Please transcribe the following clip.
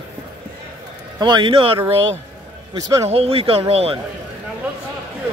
Come on, you know how to roll. We spent a whole week on rolling. Now look up.